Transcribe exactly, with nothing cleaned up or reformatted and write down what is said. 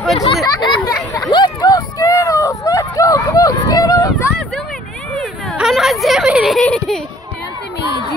Let's go, Skittles! Let's go! Come on, Skittles! Stop zooming in! I'm not zooming in! Anthony, do